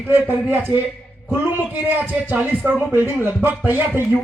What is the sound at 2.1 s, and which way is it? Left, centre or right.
A man's voice, right.